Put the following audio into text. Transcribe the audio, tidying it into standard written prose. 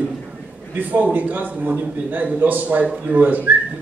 Before we dey count the money pay, now you go just swipe POS.